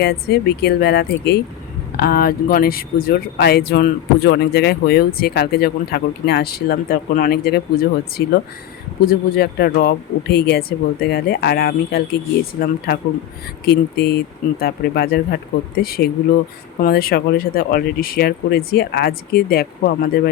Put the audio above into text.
গেছে বিকেলবেলা থেকেই গণেশ পুজোর আয়োজন, পুজো অনেক জায়গায় হয়েওছে। কালকে যখন ঠাকুর কিনে আসছিলাম তখন অনেক জায়গায় পুজো হচ্ছিল, পুজো পুজো একটা রব উঠেই গেছে বলতে গেলে। আর আমি কালকে গিয়েছিলাম ঠাকুর কিনতে, তারপরে বাজারঘাট করতে, সেগুলো তোমাদের সকলের সাথে অলরেডি শেয়ার করেছি। আর আজকে দেখো আমাদের বাড়ি।